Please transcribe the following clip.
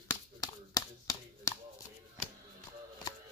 It's good for this state as well. Davidson from the Charlotte area.